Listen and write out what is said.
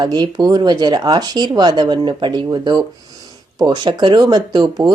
ಪೂರ್ವಜರ ಆಶೀರ್ವಾದವನ್ನು ಪಡೆಯುವುದು. ಪೋಷಕರು ಮತ್ತು.